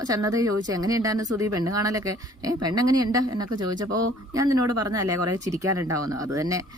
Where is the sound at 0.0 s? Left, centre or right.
Centre.